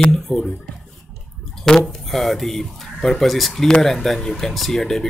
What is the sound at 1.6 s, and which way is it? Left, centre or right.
Speech, centre.